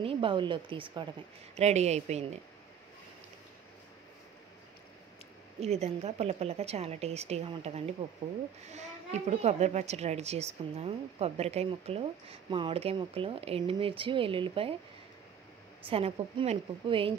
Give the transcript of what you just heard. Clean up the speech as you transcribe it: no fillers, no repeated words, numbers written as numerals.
బౌల్లోకి తీసుకోవడమే, రెడీ అయిపోయింది. ఈ విధంగా పుల్ల పుల్లగా చాలా టేస్టీగా ఉంటుందండి పప్పు. ఇప్పుడు కొబ్బరి పచ్చడి రెడీ చేసుకుందాం. కొబ్బరికాయ ముక్కలు, మామిడికాయ ముక్కలు, ఎండుమిర్చి, వెల్లుల్లిపాయ, శనగపప్పు, మినపప్పు వేయించి.